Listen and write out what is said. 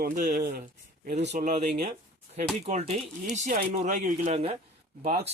வந்து எதுவும் சொல்லாதீங்க. ஹெவி குவாலிட்டி, ஈஸியாக 500 ரூவாய்க்கு விற்கலாங்க. பாக்ஸ்.